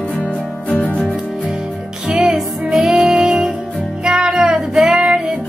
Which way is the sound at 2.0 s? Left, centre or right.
Centre.